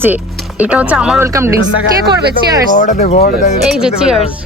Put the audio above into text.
এটা হচ্ছে আমার welcome drinks. কে করবে চিয়ার্স? এই যে চিয়ার্স।